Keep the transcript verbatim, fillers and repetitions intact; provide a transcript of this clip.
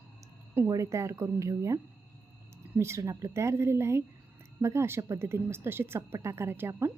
वडे तयार करून घेऊया. मिश्रण आपलं तयार झालेलं आहे. बघा, अशा पद्धतीने मस्त असे चप्पट आकाराचे आपण.